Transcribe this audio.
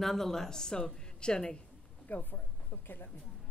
Nonetheless, so Jenny, go for it. Okay, let me.